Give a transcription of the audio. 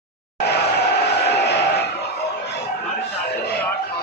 हमारी शादी।